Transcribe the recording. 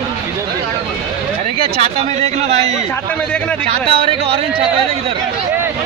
अरे क्या छाता में देखना भाई, छाता में देखना, छाता और एक ऑरेंज छाता है इधर।